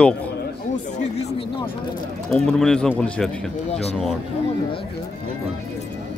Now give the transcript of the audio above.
Yo'q. U sizga 100 mingdan oshadi. 11 million so'm qilishyapti ekan jonivor.